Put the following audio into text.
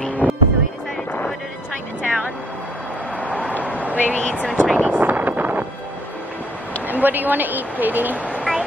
So we decided to go to the Chinatown. Maybe eat some Chinese. And what do you want to eat, Katie?